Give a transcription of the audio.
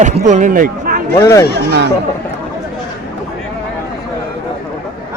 মনে নাই। বলে নাই? না।